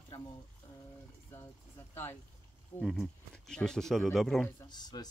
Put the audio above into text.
Smatramo za taj put. Što ste sad odabrali? Sve.